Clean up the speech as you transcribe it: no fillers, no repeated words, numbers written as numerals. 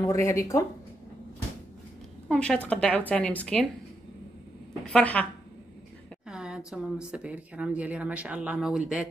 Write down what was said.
نوريها لكم. ومشى تقدى عاوتاني مسكين فرحه. أنتم المستمعين الكرام ديالي راه ما شاء الله ما ولدات.